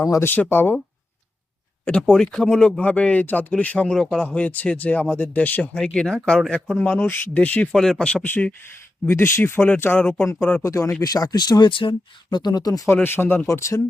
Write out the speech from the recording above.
বাংলাদেশে পাবো। এটা পরীক্ষামূলকভাবে এই জাতগুলি সংগ্রহ করা হয়েছে যে আমাদের দেশে হয় কিনা, কারণ এখন মানুষ দেশি ফলের পাশাপাশি বিদেশি ফলের চারা রোপণ করার প্রতি অনেক বেশি আকৃষ্ট হয়েছেন, নতুন নতুন ফলের সন্ধান করছেন।